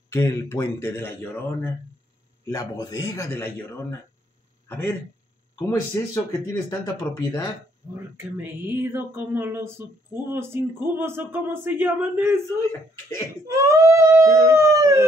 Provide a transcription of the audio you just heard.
Que el puente de la Llorona, la bodega de la Llorona. A ver, ¿cómo es eso que tienes tanta propiedad? Porque me he ido como los cubos sin cubos o como se llaman esos. ¿Qué? ¡Ay!